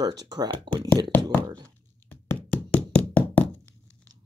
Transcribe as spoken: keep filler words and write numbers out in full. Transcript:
Starts to crack when you hit it too hard.